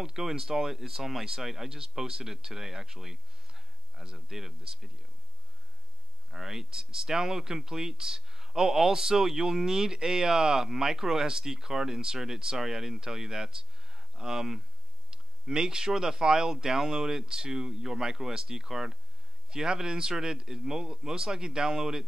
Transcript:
Go install it. It's on my site. I just posted it today, actually, as of date of this video. Alright, it's download complete. Oh, also, you'll need a micro SD card inserted. Sorry, I didn't tell you that. Make sure the file downloaded to your micro SD card. If you have it inserted, it most likely downloaded.